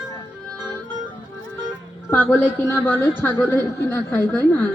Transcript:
পাগলে কিনা বলে ছাগলে কিনা খায়, তাই না?